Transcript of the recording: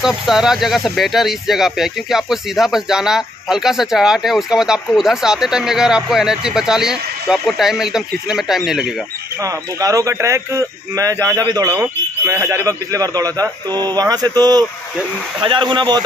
सब सारा जगह से बेटर इस जगह पे है, क्योंकि आपको सीधा बस जाना, हल्का सा चढ़ाहट है, उसके बाद आपको उधर से आते टाइम अगर आपको एनर्जी बचा लिए तो आपको टाइम में एकदम खींचने में टाइम नहीं लगेगा। हाँ, बोकारो का ट्रैक मैं जहाँ जहाँ भी दौड़ा हूँ, मैं हजारीबाग पिछले बार दौड़ा था तो वहाँ से तो 1000 गुना बहुत।